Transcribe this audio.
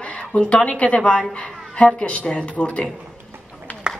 und Toni Cadevall hergestellt wurde.